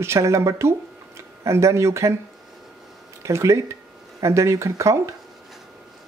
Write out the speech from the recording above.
To channel number 2, and then you can calculate, and then you can count.